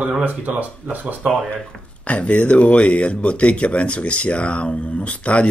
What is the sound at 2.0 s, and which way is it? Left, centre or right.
Speech, left.